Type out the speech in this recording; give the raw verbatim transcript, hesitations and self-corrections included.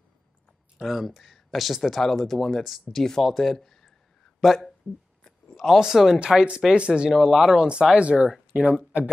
Um, that's just the title that the one that's defaulted. But also in tight spaces, you know, a lateral incisor, you know, a